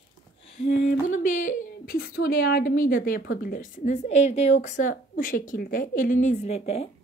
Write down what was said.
Bunu bir pistole yardımıyla da yapabilirsiniz. Evde yoksa bu şekilde elinizle de.